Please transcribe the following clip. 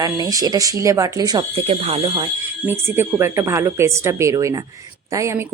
নেই, এটা শিলে বাটলেই সব থেকে ভালো হয়, মিক্সিতে খুব একটা ভালো পেস্টটা বেরোয় না। তাই আমি।